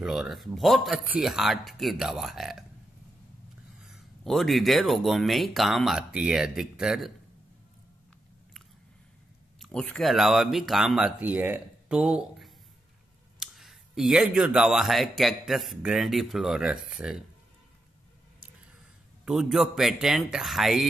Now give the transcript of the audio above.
Fluoresce बहुत अच्छी heart की दवा है और हृदय रोगों में ही काम आती है अधिकतर, उसके अलावा भी काम आती है। तो यह जो दवा है कैक्टस ग्रैंडिफ्लोरस, तो जो पेटेंट हाई